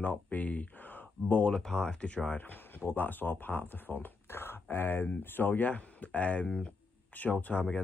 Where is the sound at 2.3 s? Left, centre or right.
Left.